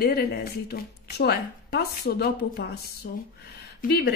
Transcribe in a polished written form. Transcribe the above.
L'esito, cioè passo dopo passo, vivere.